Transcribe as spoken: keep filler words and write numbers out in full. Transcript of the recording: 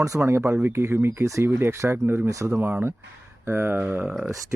അടങ്ങിയ പൾവിക്ക്, humic, C V D എക്സ്ട്രാക്റ്റിൻ്റെ ഒരു മിശ്രിതമാണ്.